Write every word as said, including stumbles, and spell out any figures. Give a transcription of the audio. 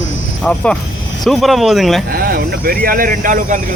அப்பா, சூப்பராக போகுதுங்களே. ஒன்றும் பெரிய ஆளே ரெண்டு ஆள் உட்காந்துக்கலாம்.